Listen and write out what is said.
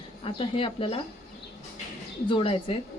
आता हे आपल्याला जोडायचे.